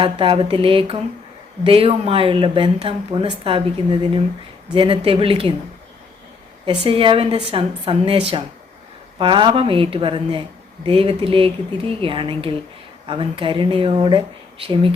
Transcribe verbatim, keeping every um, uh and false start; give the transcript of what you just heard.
പശ്ചാത്താപത്തിലേക്കും ദൈവവുമായുള്ള ബന്ധം പുനഃസ്ഥാപിക്കുന്നതിനും ജനത്തെ വിളിക്കുന്നു. യെശയ്യാവിന്റെ സന്ദേശം, പാപം ഏറ്റുപറഞ്ഞ് ദൈവത്തിലേക്ക് തിരിയുകയാണെങ്കിൽ അവൻ കരുണയോടെ ക്ഷമിക്കും.